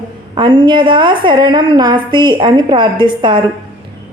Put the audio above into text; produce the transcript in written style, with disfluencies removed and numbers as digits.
అన్యదా శరణం నాస్తి అని ప్రార్థిస్తారు.